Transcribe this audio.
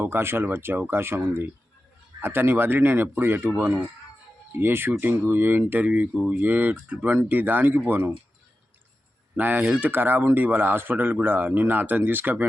అవకాశాలు వచ్చే అవకాశం ఉంది. అతన్ని వదిలి నేను ఎప్పుడు ఎటు పోను, ఏ షూటింగ్కు, ఏ ఇంటర్వ్యూకు, ఎటువంటి దానికి పోను. నా హెల్త్ ఖరాబ్ ఉండి ఇవాళ హాస్పిటల్ కూడా నిన్న అతను తీసుకుపోయి.